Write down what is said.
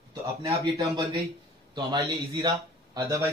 तो अपने आप ये टर्म बन गई, तो हमारे लिए इजी रहा। अदरवाइज।